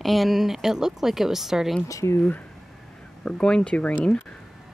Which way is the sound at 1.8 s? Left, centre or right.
Left.